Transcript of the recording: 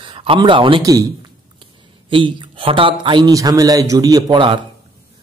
আমরা অনেকেই এই হঠাৎ আইনি ঝামেলায় জড়িয়ে পড়ার।